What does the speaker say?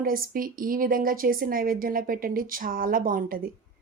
Recipe ఈ విధంగా చేసి నైవేద్యంలో పెట్టండి, చాలా బాగుంటుంది.